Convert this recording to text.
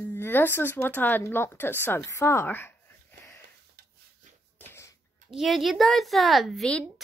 This is what I unlocked it so far. Yeah, you know the vent?